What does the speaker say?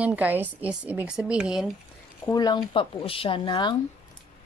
Yan guys, is ibig sabihin, kulang pa po siya ng